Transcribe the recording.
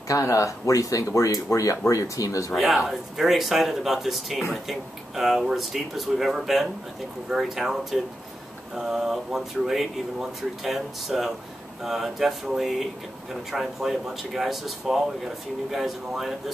Kind of, what do you think of where your team is right now? Yeah, very excited about this team. I think we're as deep as we've ever been. I think we're very talented, 1 through 8, even 1 through 10. So definitely going to try and play a bunch of guys this fall. We've got a few new guys in the lineup this